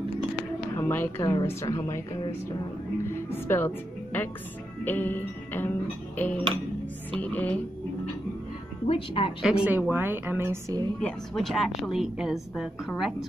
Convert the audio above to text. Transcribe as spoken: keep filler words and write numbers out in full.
Xaymaca Restaurant. Xaymaca Restaurant. Spelled X A M A C A. Which actually... X A Y M A C A. Yes, which actually is the correct